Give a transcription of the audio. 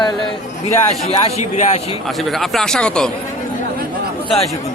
82, 80, 82। 80। আপনার আশা কত? 85।